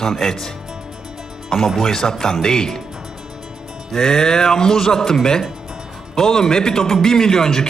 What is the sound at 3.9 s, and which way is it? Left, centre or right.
A man's voice, centre.